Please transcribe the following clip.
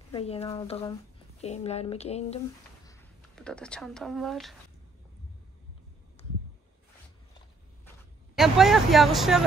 Və yeni aldığım geyimlərimi geyindim. Burada da çantam var. Yəni bayaq yağış.